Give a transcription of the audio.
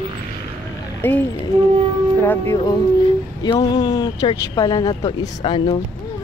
Ay, grabe oh. Yung church pala na to is ano,